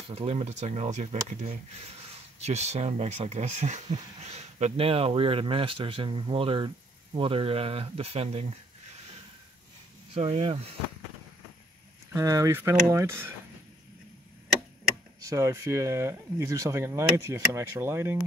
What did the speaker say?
Limited technology back in the day. Just sandbags, I guess. But now we are the masters in water defending. So yeah, we have panel lights. So if you do something at night, you have some extra lighting.